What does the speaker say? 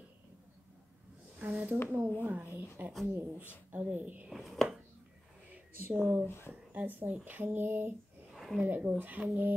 And I don't know why it moves away. So it's like hangy, and then it goes hangy.